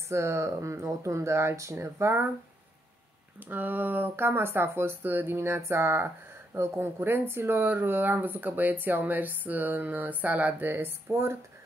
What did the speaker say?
Să o tundă altcineva. Cam asta a fost dimineața concurenților. Am văzut că băieții au mers în sala de sport.